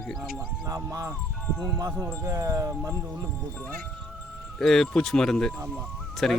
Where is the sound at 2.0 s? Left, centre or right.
Right.